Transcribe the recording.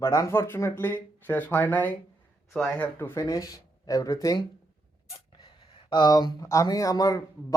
But unfortunately শেষ হয় নাই, so I have to finish everything. আমি আমার